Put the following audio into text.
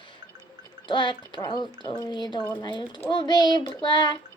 То як просто відео на Ютубі, бла.